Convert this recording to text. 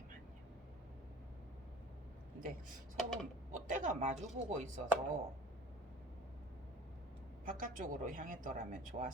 근데 서로 꽃대가 마주보고 있어서 바깥쪽으로 향했더라면 좋았을.